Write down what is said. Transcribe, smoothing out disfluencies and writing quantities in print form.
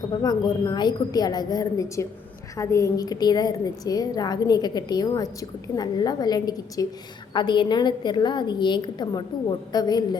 அதுக்கப்புறமா அங்கே ஒரு நாய்க்குட்டி அழகாக இருந்துச்சு. அது எங்ககிட்டயே தான் இருந்துச்சு. ராகினி அக்காக்கிட்டேயும் அச்சுக்குட்டியும் நல்லா விளையாண்டிக்கிச்சு. அது என்னென்னு தெரில, அது என்கிட்ட மட்டும் ஒட்டவே இல்லை.